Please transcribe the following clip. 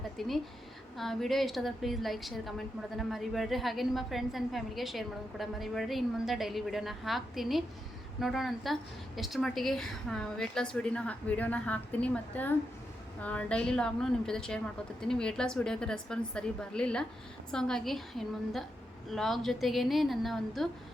ಹಾಕತ್ತೀನಿ. Video ಇಷ್ಟ ಆದ್ರೆ please like, share, comment ಮಾಡೋದನ್ನು ಮರಿಬೇಡ್ರಿ. ಹಾಗೆ ನಿಮ್ಮ ಫ್ರೆಂಡ್ಸ್ ಆ್ಯಂಡ್ ಫ್ಯಾಮಿಲಿಗೆ ಶೇರ್ ಮಾಡೋದು ಕೂಡ ಮರಿಬೇಡ್ರಿ. ಇನ್ನು ಮುಂದೆ ಡೈಲಿ ವಿಡಿಯೋನ ಹಾಕ್ತೀನಿ. ನೋಡೋಣ ಅಂತ ಎಷ್ಟು ಮಟ್ಟಿಗೆ ವೇಟ್ ಲಾಸ್ ವಿಡಿಯೋನ ಹಾಕ್ತೀನಿ ಮತ್ತು ಡೈಲಿ ಲಾಗ್ನು ನಿಮ್ಮ ಜೊತೆ ಶೇರ್ ಮಾಡ್ಕೊತಿರ್ತೀನಿ. ವೇಟ್ ಲಾಸ್ ವಿಡಿಯೋಗೆ ರೆಸ್ಪಾನ್ಸ್ ಸರಿ ಬರಲಿಲ್ಲ. ಸೊ ಹಂಗಾಗಿ ಇನ್ನು ಮುಂದೆ ಲಾಗ್ ಜೊತೆಗೇ ನನ್ನ ಒಂದು.